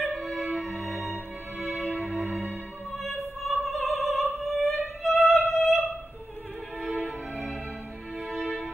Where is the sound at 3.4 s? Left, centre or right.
Centre.